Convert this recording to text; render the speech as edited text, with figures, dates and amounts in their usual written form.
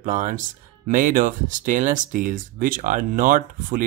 Plants made of stainless steels which are not fully